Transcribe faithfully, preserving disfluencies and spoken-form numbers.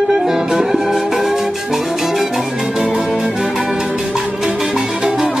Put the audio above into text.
(no speech)